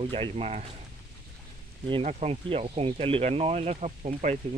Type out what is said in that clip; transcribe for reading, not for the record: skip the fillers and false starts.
ใหญ่มา นี่นักท่องเที่ยวคงจะเหลือน้อยแล้วครับ ผมไปถึง